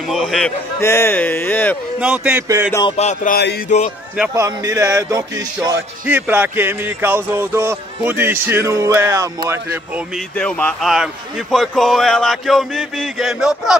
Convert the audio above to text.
Morreu. Ei, eu não tem perdão pra traidor. Minha família é Dom Quixote. E pra quem me causou dor, o destino é a morte. Depois me deu uma arma e foi com ela que eu me vinguei. Meu próprio.